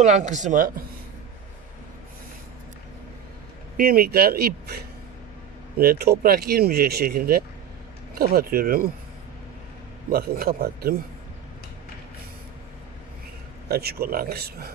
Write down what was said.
Olan kısma bir miktar ip ve toprak girmeyecek şekilde kapatıyorum. Bakın kapattım. Açık olan kısmı.